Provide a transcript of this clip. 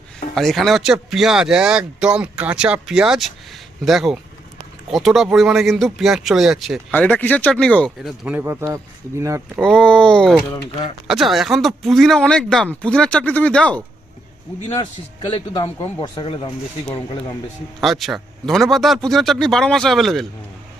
আর এখানে হচ্ছে পেঁয়াজ, একদম কাঁচা পেঁয়াজ, দেখো কতটা পরিমাণে কিন্তু পেঁয়াজ চলে যাচ্ছে। আর এটা কিসের চাটনি গো? এটা ধনে পাতা, পুদিনা, ও কাঁচা লঙ্কা। আচ্ছা, এখন তো পুদিনা অনেক দাম, পুদিনার চাটনি তুমি দাও? পুদিনার শীতকালে একটু দাম কম, বর্ষাকালে দাম বেশি, গরমকালে দাম বেশি। আচ্ছা, ধনে পাতা আর পুদিনার চাটনি 12 মাসে অ্যাভেলেবেল।